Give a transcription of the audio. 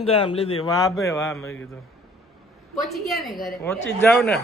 આમ લીધી, વાહ ભાઈ વાહ, મેં કીધું. પહોંચી ગયા ને ઘરે? પહોંચી જ જાવ ને.